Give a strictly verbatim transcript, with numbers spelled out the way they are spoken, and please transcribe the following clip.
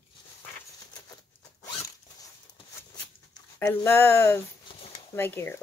I love my gear.